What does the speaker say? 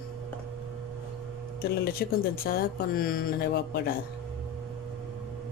De la leche condensada con evaporada.